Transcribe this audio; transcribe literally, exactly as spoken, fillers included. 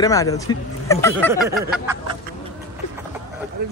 में आ जाओ।